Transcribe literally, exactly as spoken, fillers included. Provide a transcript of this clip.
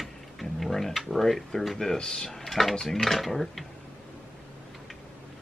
And run it right through this housing part.